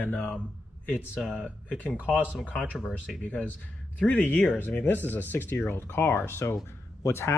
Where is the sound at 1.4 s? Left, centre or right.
Left.